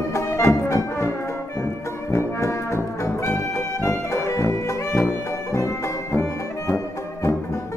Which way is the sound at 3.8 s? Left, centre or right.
Left.